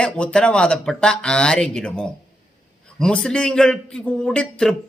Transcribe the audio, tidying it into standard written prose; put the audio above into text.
ഉത്തരവാദപ്പെട്ട ആരെങ്കിലുമോ മുസ്ലിങ്ങൾക്ക് കൂടി